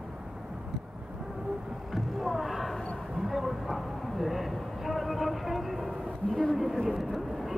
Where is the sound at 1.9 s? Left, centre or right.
Centre.